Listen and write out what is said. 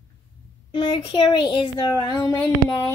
Mercury is the Roman name.